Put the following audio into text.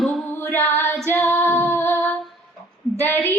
राजा। दरी।